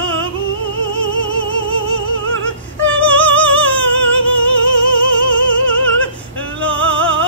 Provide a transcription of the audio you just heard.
L'amour, l'amour.